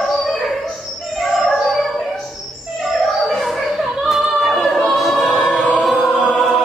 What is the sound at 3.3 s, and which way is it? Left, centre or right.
Music, centre.